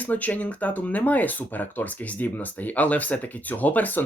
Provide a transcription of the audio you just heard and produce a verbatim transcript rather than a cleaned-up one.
Звісно, Ченнінг Татум не має суперакторських здібностей, але все-таки цього персонажа.